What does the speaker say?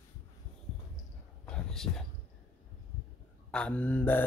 看一下，安。